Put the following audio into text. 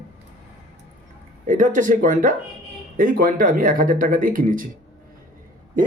এটা হচ্ছে সেই কয়েনটা। এই কয়েনটা আমি 1000 টাকা দিয়ে কিনেছি।